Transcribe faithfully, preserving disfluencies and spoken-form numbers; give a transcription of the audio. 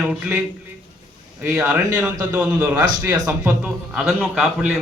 ಹುಟ್ಲಿ. ಈ ಅರಣ್ಯ ಅನ್ನುವಂಥದ್ದು ಒಂದೊಂದು ರಾಷ್ಟ್ರೀಯ ಸಂಪತ್ತು, ಅದನ್ನು ಕಾಪಾಡಲಿ.